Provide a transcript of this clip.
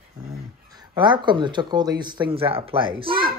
Well, how come they took all these things out of place?